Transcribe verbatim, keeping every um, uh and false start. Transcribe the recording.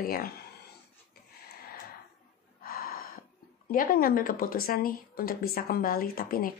Ya. Dia akan ngambil keputusan nih untuk bisa kembali, tapi naik.